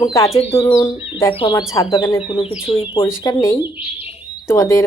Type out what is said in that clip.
কাজের দরুন দেখো আমার ছাদ বাগানের কোনো কিছুই পরিষ্কার নেই। তোমাদের।